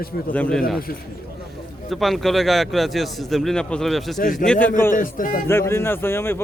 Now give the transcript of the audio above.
Z Dęblina. Tu pan kolega akurat jest z Dęblina, pozdrawia wszystkich. Nie tylko z Dęblina, znajomych.